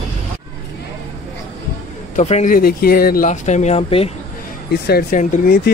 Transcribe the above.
तो फ्रेंड्स ये देखिए, लास्ट टाइम यहाँ पे इस साइड से एंट्री नहीं थी।